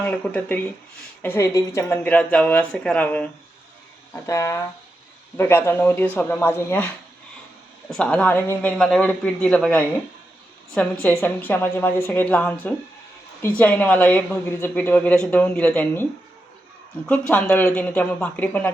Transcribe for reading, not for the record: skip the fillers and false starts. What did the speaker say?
चांगलं कुठंतरी असं देवीच्या मंदिरात जावं, असं करावं. आता बघा, आता 9 दिवस आपलं माझ्या ह्या लहान बहिणी मला एवढं पीठ दिलं बघा. हे समीक्षा आहे, समीक्षा माझे माझे सगळ्यात लहान सून, तिच्या आईने मला हे भगरीचं पीठ वगैरे असं दळून दिलं त्यांनी. खूप छान दळलं तिने, त्यामुळे भाकरी पण.